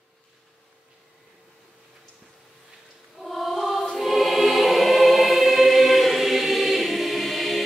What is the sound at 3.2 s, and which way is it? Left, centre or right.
Choir, centre.